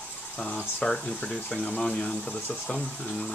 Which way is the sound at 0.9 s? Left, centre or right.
Centre.